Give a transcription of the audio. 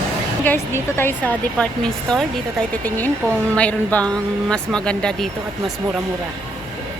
Guys, dito tayo sa department store. Dito tayo titingin kung mayroon bang mas maganda dito at mas mura-mura.